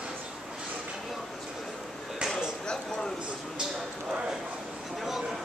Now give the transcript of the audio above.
That part of it was really And they're all.